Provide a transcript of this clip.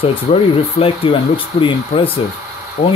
So it's very reflective and looks pretty impressive. Only